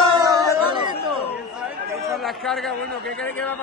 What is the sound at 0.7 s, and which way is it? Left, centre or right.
Chatter, centre.